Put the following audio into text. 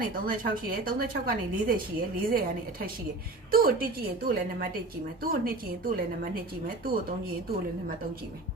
36ရှိတယ်36ကနေ40ရှိတယ်40ကနေအထက်ရှိတယ်သူ့ကို1ကြည့်ရင်သူ့ကိုလည်းနံပါတ်1ကြည့်မယ်သူ့ကို2ကြည့်ရင်သူ့ကိုလည်းနံပါတ်2ကြည့်မယ်သူ့ကို3ကြည့်ရင်သူ့ကိုလည်းနံပါတ်3ကြည့်မယ်။